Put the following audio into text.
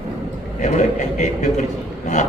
त्यामुळे काही काही पेपरची.